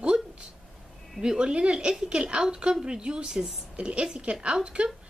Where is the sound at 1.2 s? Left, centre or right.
Right.